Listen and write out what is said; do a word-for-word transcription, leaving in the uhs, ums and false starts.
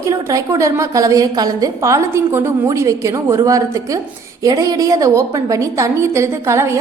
Kilo trichoderma கலவையை கலந்து polythene கொண்டு மூடி வைக்கணும் ஒரு வாரத்துக்கு. இடையிடையே அதை ஓப்பன் பண்ணி தண்ணீர் தெளித்து கலவையை.